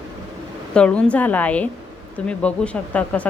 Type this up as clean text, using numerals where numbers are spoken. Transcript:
तळून झाला आहे. तुम्ही बघू शकता कसा.